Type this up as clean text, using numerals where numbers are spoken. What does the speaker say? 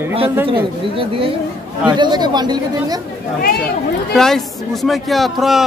Retail देंगे? Retail दिए, retail देके बंडल भी देंगे। अच्छा, प्राइस उसमें क्या थोड़ा?